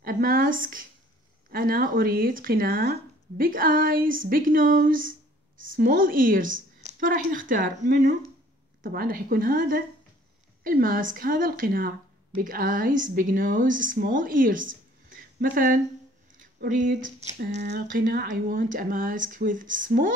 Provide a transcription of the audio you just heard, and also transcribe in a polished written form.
A mask، أنا أريد قناع big eyes، big nose، small ears. فراح نختار منو؟ طبعا راح يكون هذا ال mask، هذا القناع، big eyes، big nose، small ears. مثلا أريد قناع، I want a mask with small.